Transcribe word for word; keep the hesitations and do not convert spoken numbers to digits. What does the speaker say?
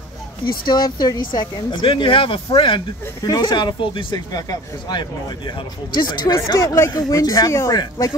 You still have thirty seconds. And then you have a friend who knows how to fold these things back up, because I have no idea how to fold this thing Just twist it back up. like a But you have a windshield. friend. Like a